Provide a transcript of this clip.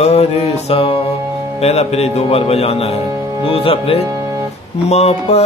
रे सा। पहला फ्रेज दो बार बजाना है। दूसरा फ्रेज म प।